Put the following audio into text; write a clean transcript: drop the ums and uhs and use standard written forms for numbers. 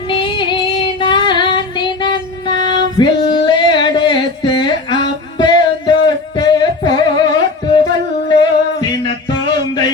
நானே நன்னா. வில்லெடுத்து அம்பு தொட்டு போட்டு வல்லோ. தினத்தோந்தை.